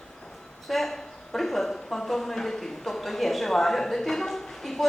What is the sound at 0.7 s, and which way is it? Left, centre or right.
A woman's voice, centre.